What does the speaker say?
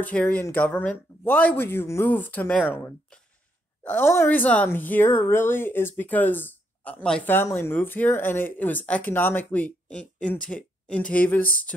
Authoritarian government. Why would you move to Maryland? The only reason I'm here, really, is because my family moved here and it was economically intavious to